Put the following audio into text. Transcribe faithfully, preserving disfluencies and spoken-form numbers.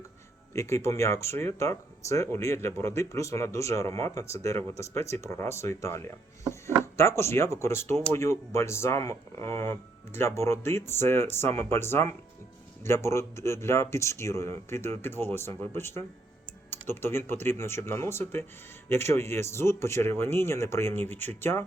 Який пом'якшує, так, це олія для бороди, плюс вона дуже ароматна, це дерево та спеції Прорасо Італія. Також я використовую бальзам е, для бороди, це саме бальзам для бороди, для під шкірою, під, під волоссям, вибачте. Тобто він потрібно, щоб наносити. Якщо є зуд, почервоніння, неприємні відчуття.